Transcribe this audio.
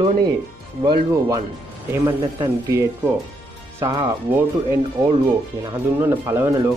යාළුවනේ, World War 1 එහෙමත් නැත්නම් Great War සහ War to End All War කියලා හඳුන්වන පළවන ලෝක.